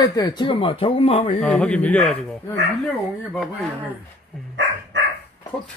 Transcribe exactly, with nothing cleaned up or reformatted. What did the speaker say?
때 지금 막 조금만 하면 이게 아, 흙이 밀려가지고. 야, 밀려고 이게 봐봐 이게. 음. 코트.